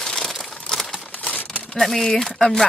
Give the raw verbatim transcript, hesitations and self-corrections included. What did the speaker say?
Let me unwrap.